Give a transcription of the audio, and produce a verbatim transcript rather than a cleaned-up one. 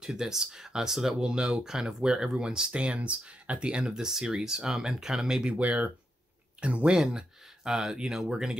to this, uh, so that we'll know kind of where everyone stands at the end of this series, um, and kind of maybe where and when, uh, you know, we're gonna get.